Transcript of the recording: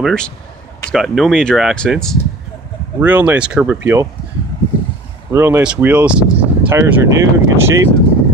It's got no major accidents. Real nice curb appeal. Real nice wheels. Tires are new, in good shape.